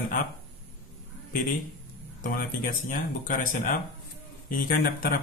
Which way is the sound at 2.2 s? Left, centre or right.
Left.